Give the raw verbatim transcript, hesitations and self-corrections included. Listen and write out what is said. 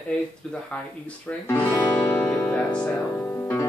A through the high E string. You get that sound.